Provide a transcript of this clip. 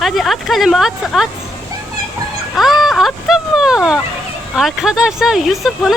Hadi at kalemi, at at. Aa, attın mı? Arkadaşlar, Yusuf bana